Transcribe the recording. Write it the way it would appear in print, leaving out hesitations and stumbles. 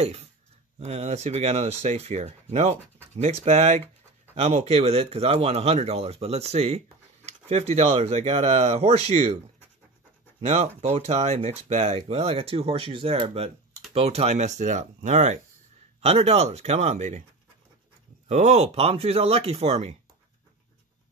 Let's see if we got another safe here. No, mixed bag. I'm okay with it because I want $100, but let's see. $50. I got a horseshoe. No, bow tie, mixed bag. Well, I got two horseshoes there, but bow tie messed it up. All right. $100. Come on, baby. Oh, palm trees are lucky for me.